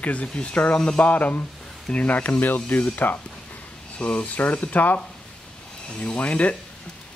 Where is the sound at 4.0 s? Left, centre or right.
Left.